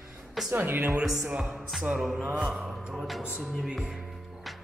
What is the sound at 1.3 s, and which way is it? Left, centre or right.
Speech, right.